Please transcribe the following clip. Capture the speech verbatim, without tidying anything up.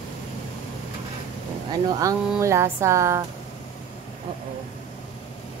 Kung ano ang lasa. Oo.